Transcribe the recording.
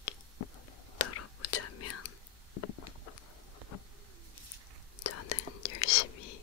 털어보자면 저는 열심히.